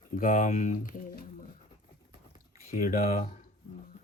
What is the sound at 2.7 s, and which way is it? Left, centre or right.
Speech, left.